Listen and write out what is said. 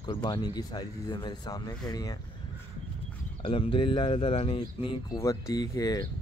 कुर्बानी की सारी चीज़ें मेरे सामने खड़ी हैं। अल्हम्दुलिल्लाह अल्लाह ताला ने इतनी कुव्वत दी कि।